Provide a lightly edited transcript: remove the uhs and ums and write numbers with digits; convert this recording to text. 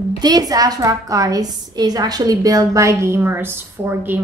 This ASRock, guys, is actually built by gamers for gamers.